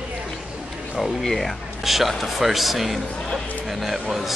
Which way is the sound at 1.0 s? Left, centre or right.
Centre.